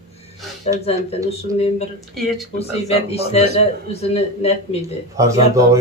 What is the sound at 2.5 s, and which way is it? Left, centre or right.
Speech, centre.